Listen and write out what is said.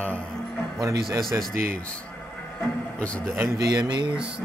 One of these SSDs. What's it, the NVMEs?